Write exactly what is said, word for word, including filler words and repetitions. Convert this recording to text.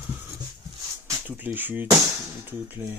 Toutes les chutes, toutes les...